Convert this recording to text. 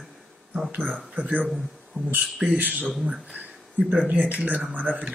Para ver alguns peixes, e para mim aquilo era maravilhoso.